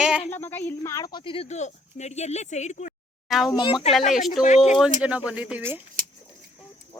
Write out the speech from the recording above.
ಮಗ ಇಲ್ಲಿ ಮಾಡ್ಕೋತಿದ್ದು ನಡಿಯಲ್ಲೇ ಸೈಡ್ ಕೂಡ. ನಾವು ಮೊಮ್ಮಕ್ಕಳೆಲ್ಲ ಎಷ್ಟೊಂದ್ ಜನ ಬಂದಿದ್ದೀವಿ.